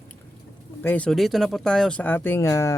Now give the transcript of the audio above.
Okay, so dito na po tayo sa ating